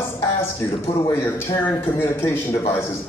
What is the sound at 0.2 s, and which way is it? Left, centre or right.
A man's voice, left.